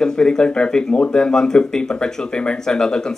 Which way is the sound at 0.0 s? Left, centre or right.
Centre.